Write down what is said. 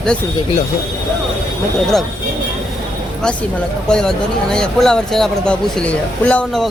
10 રૂપિયા કિલો છે મિત્રો. બરાબર, વાસી માલ તો કોઈ વાંધો નહીં. અને અહીંયા ફુલાવર છે, આપણે ભાવ પૂછી લઈએ ફુલાવરનો ભાવ.